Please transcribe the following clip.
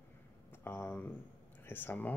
Récemment.